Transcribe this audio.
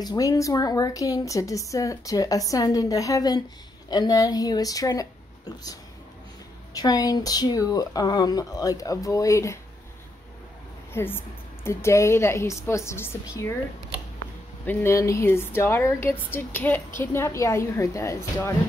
His wings weren't working to descend, to ascend into heaven, and then he was trying to like avoid the day that he's supposed to disappear. And then his daughter gets kidnapped. Yeah, you heard that. His daughter.